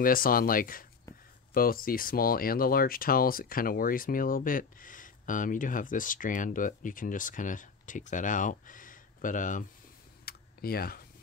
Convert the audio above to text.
This on like both the small and the large towels, it kind of worries me a little bit. You do have this strand, but you can just kind of take that out. But yeah.